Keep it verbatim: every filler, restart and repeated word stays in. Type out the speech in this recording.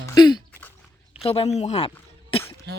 โทรไปหมู่หับ.